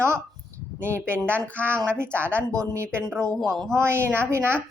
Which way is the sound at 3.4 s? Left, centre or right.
Centre.